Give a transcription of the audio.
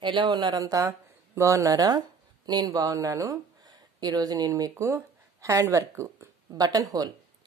ఎలా ఉన్నారంతా? బాగున్నారా? నేను బాగున్నాను. ఈరోజు నేను మీకు hand work button hole.